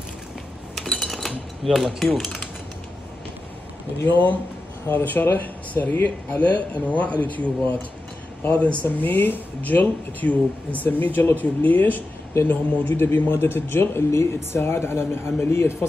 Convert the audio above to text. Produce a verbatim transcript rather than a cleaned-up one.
يلا cue. اليوم هذا شرح سريع على أنواع التيوبات. هذا نسميه gel tube، نسميه gel tube ليش؟ لأنه موجودة بمادة الجل اللي تساعد على عملية فصل.